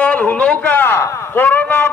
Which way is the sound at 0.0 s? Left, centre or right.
Left.